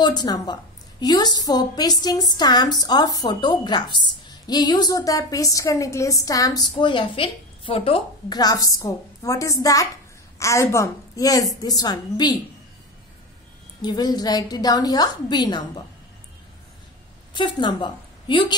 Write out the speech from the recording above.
Fourth number, use for pasting stamps और photographs. ये use होता है पेस्ट करने के लिए स्टैम्प्स को या फिर फोटोग्राफ्स को। What is that? Album. Yes, this one, B. You will write it down here, B number. Fifth number, you can